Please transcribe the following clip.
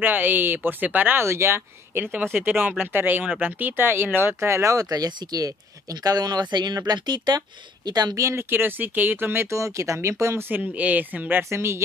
Por separado ya. En este macetero vamos a plantar ahí una plantita y en la otra la otra, ya, así que en cada uno va a salir una plantita. Y también les quiero decir que hay otro método que también podemos sembrar semillas.